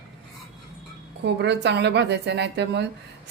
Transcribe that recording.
खोबरं चांगलं भाजायचं, नाही तर मग.